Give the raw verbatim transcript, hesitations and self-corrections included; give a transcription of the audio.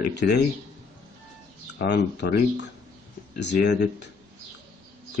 الابتدائي عن طريق زيادة.